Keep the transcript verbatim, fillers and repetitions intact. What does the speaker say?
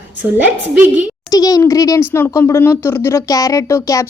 So let's begin. ಫಸ್ಟಿಗೆ ingredients ನೋಡ್ಕೊಂಡ್ಬಿಡುನು. ತುರಿದಿರೋ carrot, cap.